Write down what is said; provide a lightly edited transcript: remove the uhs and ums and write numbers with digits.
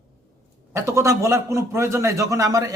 এত কথা বলার কোনো প্রয়োজন নাই। যখন আমার